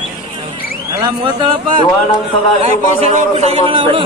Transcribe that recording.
Shivananda Sadashiva. ಸನ್ಮಾನಿಸಬೇಕು.